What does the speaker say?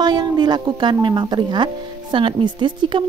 Yang dilakukan memang terlihat sangat mistis jika.